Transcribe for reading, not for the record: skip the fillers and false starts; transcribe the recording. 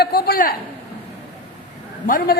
கூப்பிடல. மருமக.